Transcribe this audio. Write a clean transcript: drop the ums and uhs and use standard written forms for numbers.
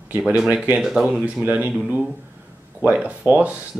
Okay, pada mereka yang tak tahu, Negeri Sembilan ni dulu quite a force.